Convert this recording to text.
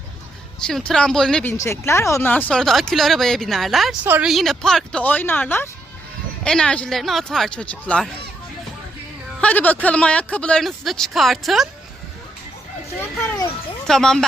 Şimdi tramboline binecekler. Ondan sonra da akülü arabaya binerler. Sonra yine parkta oynarlar. Enerjilerini atar çocuklar. Hadi bakalım, ayakkabılarınızı da çıkartın. Kime para vereceğiz? Tamam.